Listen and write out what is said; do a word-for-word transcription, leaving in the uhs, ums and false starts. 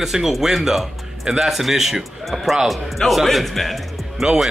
A single win though, and that's an issue, a problem. No wins, man. No wins.